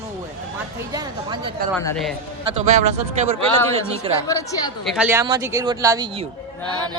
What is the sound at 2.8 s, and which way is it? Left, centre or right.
A man's voice, right.